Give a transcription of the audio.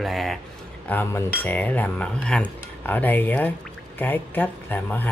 Là mình sẽ làm mỡ hành. Ở đây á, cái cách làm mỡ hành.